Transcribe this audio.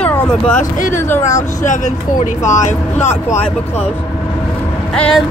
Are on the bus. It is around 7:45. Not quite, but close. And